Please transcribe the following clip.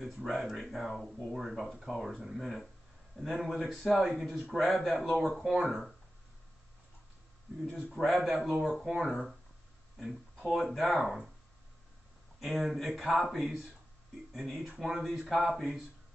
It's red right now. We'll worry about the colors in a minute. And then with Excel, you can just grab that lower corner. You can just grab that lower corner and pull it down, and it copies, and each one of these copies.